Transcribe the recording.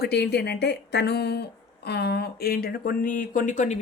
ఒకటి ఏంటి అని అంటే తను ఏంటంటే కొన్ని కొన్ని కొన్ని.